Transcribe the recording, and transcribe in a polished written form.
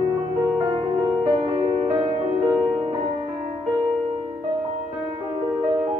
(no speech)